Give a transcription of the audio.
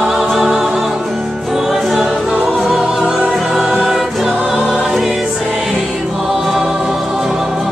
For the Lord our God is able.